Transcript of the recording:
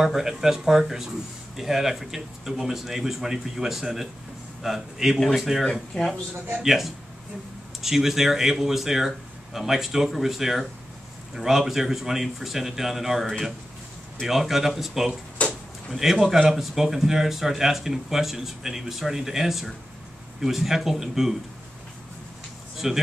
Harbor at Fess Parker's, they had, I forget the woman's name who's running for U.S. Senate. Abel was there. Yes. She was there, Abel was there, Mike Stoker was there, and Rob was there, who's running for Senate down in our area. They all got up and spoke. When Abel got up and spoke and started asking him questions, and he was starting to answer, he was heckled and booed. So there.